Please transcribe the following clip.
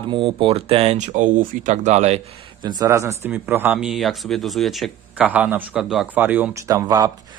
Cadmu, po rtęć, ołów i tak dalej. Więc razem z tymi prochami, jak sobie dozujecie KH na przykład do akwarium, czy tam wapń,